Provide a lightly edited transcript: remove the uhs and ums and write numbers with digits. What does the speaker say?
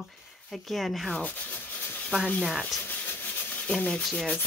Again, how fun that image is.